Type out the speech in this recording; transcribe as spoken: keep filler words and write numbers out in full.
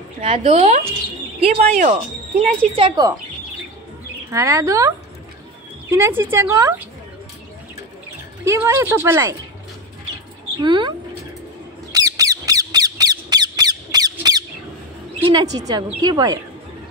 राधो के भयो? किन चिच्याएको? राधो किन चिच्याएको? के भयो तपाईँलाई? हुँ? किन चिच्याएको? के भयो?